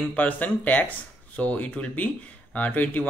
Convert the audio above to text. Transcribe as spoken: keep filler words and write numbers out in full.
percent tax, so it will be uh, twenty-one.